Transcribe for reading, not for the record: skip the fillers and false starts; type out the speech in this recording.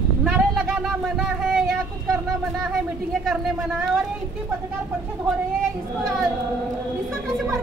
नारे लगाना मना है या कुछ करना मना है, मीटिंगें करने मना है, और ये इतनी पत्रकार परिषद हो रही है, इसको कैसे?